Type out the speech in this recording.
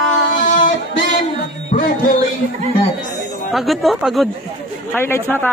Team Broccoli next. Pagod po, pagod. Highlights na tayo.